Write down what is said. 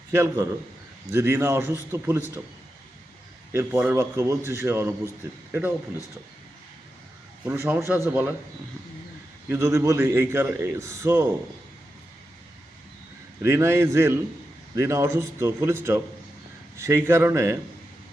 খেয়াল করো যে রিনা অসুস্থ, ফুল স্টপ। এর পরের বাক্য বলছি সে অনুপস্থিত, এটাও ফুল স্টপ। কোনো সমস্যা আছে বলার? কিন্তু যদি বলি এই কারণে, so Rina is ill, Rina অসুস্থ, ফুল স্টপ, সেই কারণে।